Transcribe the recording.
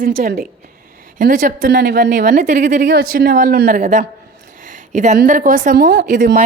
ఆలోచించండి. ఎందుకు చెప్తున్నాను ఇవన్నీ? ఇవన్నీ తిరిగి తిరిగి వచ్చిన వాళ్ళు ఉన్నారు కదా. ఇది అందరి కోసము, ఇది.